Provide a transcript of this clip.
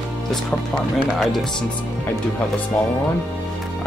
This compartment, since I do have a smaller one,